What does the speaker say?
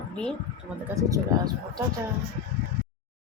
নিয়ে তোমাদের কাছে চলে আসবো। টাটা।